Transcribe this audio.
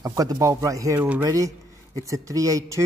I've got the bulb right here already. It's a 3A2.